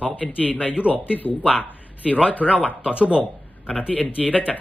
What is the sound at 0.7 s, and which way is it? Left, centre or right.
Speech, right.